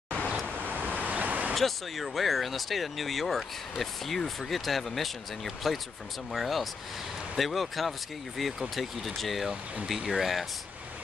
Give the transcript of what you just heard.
Just so you're aware, in the state of New York, if you forget to have emissions and your plates are from somewhere else, they will confiscate your vehicle, take you to jail, and beat your ass.